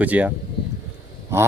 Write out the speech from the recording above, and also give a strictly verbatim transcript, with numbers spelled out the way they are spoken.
그지야?